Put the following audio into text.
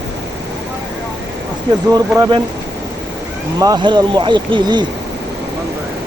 আজকে জোহর পড়াবেন মাহের আল মুআইকিলি।